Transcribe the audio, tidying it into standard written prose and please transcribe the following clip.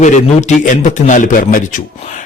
ഇതുവരെ 184 പേർ മരിച്ചു.